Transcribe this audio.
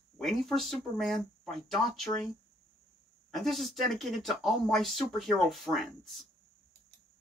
Waiting for Superman by Daughtry. And this is dedicated to all my superhero friends.